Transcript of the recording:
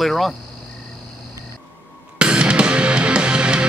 Later on.